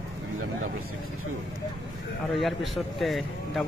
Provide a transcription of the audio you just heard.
Uni ja·man 662. Aro iar pisote.